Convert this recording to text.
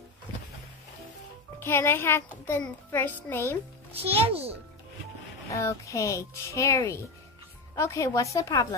Can I have the first name? Cherry. Okay, Cherry. Okay, what's the problem?